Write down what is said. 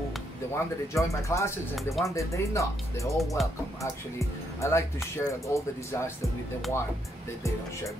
The one that they join my classes and the one that they not, they're all welcome. Actually, I like to share all the disaster with the one that they don't share.